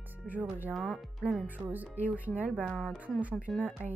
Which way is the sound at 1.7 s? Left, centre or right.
Right.